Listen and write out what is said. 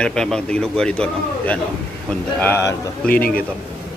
Meron pa bang ginagawa dito, no? Yan, no? Honda, ito, cleaning dito.